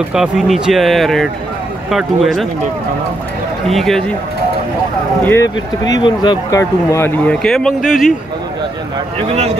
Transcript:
काफ़ी नीचे आया है रेट, काटू है ना। ठीक है जी, ये फिर तकरीबन सब काटू माल ही है। क्या मंगते हो जी?